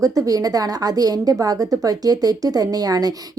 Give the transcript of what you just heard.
വീണതാണ്. അത് എന്റെ ഭാഗത്ത് പറ്റിയ തെറ്റ് തന്നെയാണ്.